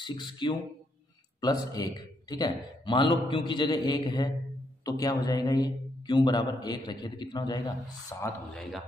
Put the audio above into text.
6q plus 1, ठीक है। मान लो q की जगह 1 है तो क्या हो जाएगा, ये q बराबर 1 रखिए तो कितना हो जाएगा, 7 हो जाएगा।